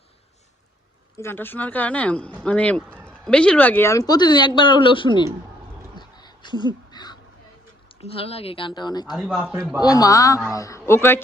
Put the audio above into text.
গানটা শোনার কারণে মানে বেশিরভাগই আমি প্রতিদিন একবার হলেও শুনি, ভালো লাগে গানটা অনেক। আরে বাপরে বাপ। ও মা, ও কয়।